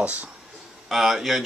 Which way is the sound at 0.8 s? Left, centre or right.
Centre.